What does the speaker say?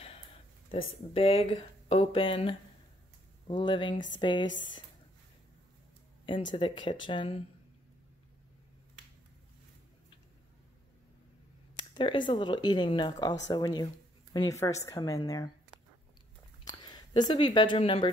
This big open living space into the kitchen. There is a little eating nook also when you first come in there. This would be bedroom number